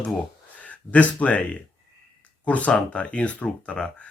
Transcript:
Двох. Дисплеї курсанта і інструктора.